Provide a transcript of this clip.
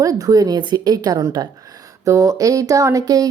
করে ধুয়ে নিয়েছি এই কারণটা। তো এইটা অনেকেই।